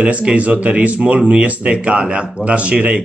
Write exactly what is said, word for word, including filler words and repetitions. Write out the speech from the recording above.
Înțeles că ezoterismul nu este calea, dar și regula.